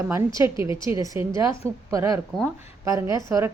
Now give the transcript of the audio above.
மண் சட்டி வச்சு இதை செஞ்சால் சூப்பராக இருக்கும். பாருங்கள், சொர.